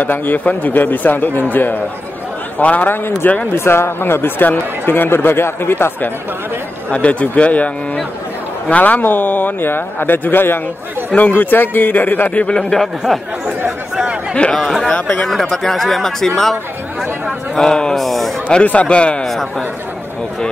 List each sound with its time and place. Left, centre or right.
0.0 s speech: left
2.6 s speech: left
3.5 s speech: left
6.9 s a man's voice: left
11.1 s speech: left
12.4 s speech: centre
14.3 s a man's voice: left
15.5 s speech: centre
17.6 s speech: centre
17.9 s speech: centre
18.5 s a man's voice: left